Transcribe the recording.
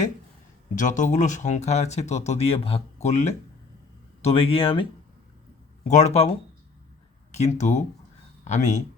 যতগুলো সংখ্যা আছে তত দিয়ে ভাগ করলে তবে গিয়ে আমি গড় পাবো। কিন্তু আমি